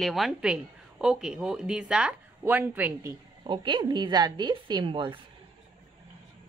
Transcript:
11, 12. Okay, these are 120. Okay, these are the symbols.